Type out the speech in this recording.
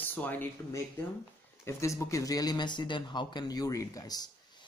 So I need to make them. If this book is really messy, then how can you read, guys?